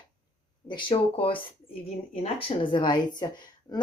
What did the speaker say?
Якщо у когось він інакше називається,